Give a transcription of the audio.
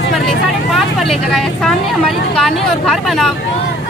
मरले, 5.5 मरले जगह है, सामने हमारी दुकानें और घर बना।